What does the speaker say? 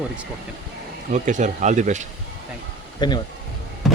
ಒದಗಿಸ್ಕೊಡ್ತೇನೆ. Okay sir, all the best. Thank you. ಧನ್ಯವಾದ.